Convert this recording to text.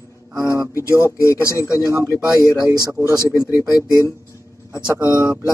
Video okay kasi yung kanyang amplifier ay Sakura 735 din at saka